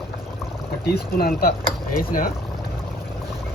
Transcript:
ఒక tea spoon అంతా వేసిన.